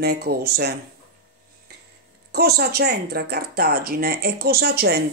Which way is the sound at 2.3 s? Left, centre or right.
Right.